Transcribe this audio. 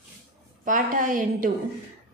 ಪಾಠ 8.